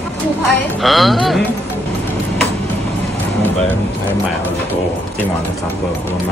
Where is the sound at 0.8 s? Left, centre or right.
Centre.